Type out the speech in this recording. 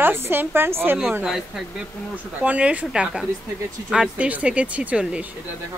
Same pant same ওড়না। Price থাকবে 1500 টাকা। 1500 টাকা। 38 থেকে 46। 38 থেকে 46। এটা দেখা।